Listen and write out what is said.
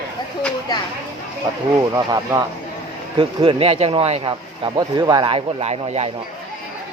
ปลาทูจ้ะ ปลาทูเนาะครับเนาะ คือคืนแน่จังน้อยครับกับบ่ถือว่าหลายคนหลายเนาะยายเนาะ